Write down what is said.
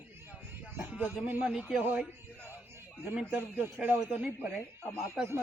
જો જમીનમાં નીચે હોય, જમીન તરફ જો છેડા હોય તો નહીં ફરે. આમ આકાશમાં.